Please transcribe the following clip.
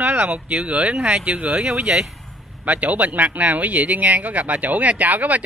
Nói là 1,5 triệu đến 2,5 triệu nha quý vị. Bà chủ bịt mặt nè, quý vị đi ngang có gặp bà chủ nha. Chào các bà chủ.